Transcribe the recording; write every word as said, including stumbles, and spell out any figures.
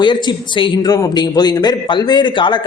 முயற்சி செய்கின்றோம் அப்படிங்கும் போது இந்த மாதிரி பல்வேறு கால.